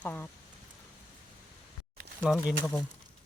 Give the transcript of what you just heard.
ครับ นอนกินครับผม